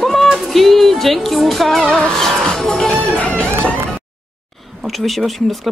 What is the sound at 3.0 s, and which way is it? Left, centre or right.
Music, left.